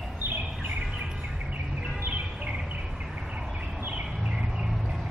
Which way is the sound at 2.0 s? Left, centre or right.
Right.